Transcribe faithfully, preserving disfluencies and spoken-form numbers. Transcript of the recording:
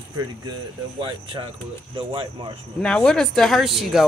Pretty good. The white chocolate, the white marshmallow. Now, where does the Hershey go?